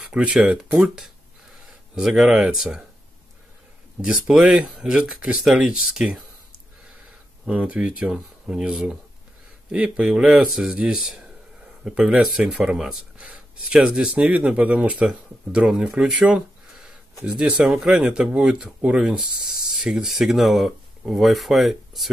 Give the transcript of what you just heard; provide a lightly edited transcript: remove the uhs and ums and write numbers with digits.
Включает пульт, загорается дисплей жидкокристаллический. Вот видите, он внизу. И появляется здесь, появляется вся информация. Сейчас здесь не видно, потому что дрон не включен. Здесь в самом экране это будет уровень сигнала Wi-Fi.